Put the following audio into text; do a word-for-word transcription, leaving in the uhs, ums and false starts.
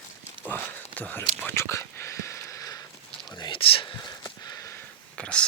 О, то грибочок. Подивіться. Краса.